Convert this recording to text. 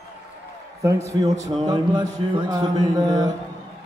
Thanks for your time. God bless you. Thanks for being here.